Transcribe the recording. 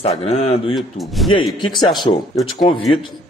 Instagram, do YouTube. E aí, o que você achou? Eu te convido.